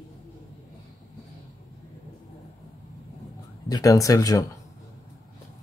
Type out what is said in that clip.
ఇది tensile zone.